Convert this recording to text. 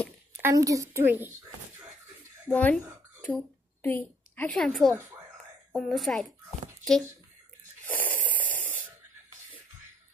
I'm just 3. 1, 2, 3. Actually, I'm 4. Almost 5. Okay.